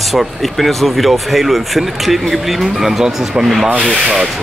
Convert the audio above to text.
Ich bin jetzt so wieder auf Halo Infinite kleben geblieben und ansonsten ist bei mir Mario Kart.